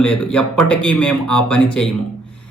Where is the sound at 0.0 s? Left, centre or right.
Centre.